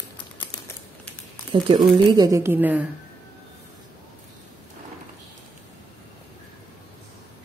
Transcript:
Jaja Uli, Jaja Gina.